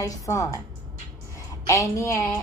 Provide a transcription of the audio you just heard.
son. And then